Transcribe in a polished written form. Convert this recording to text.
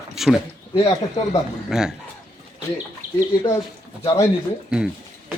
শুনে। এই এক একটার দাম বলবো। হ্যাঁ। এটা যারাই নিবে।